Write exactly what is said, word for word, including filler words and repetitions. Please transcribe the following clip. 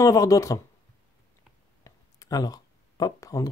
On va voir d'autres. Alors, hop, on